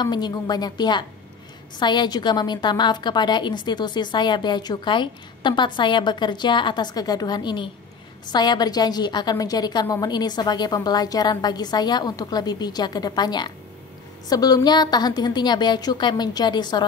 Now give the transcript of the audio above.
Menyinggung banyak pihak. Saya juga meminta maaf kepada institusi saya Bea Cukai, tempat saya bekerja atas kegaduhan ini. Saya berjanji akan menjadikan momen ini sebagai pembelajaran bagi saya untuk lebih bijak ke depannya. Sebelumnya, tak henti-hentinya Bea Cukai menjadi sorotan.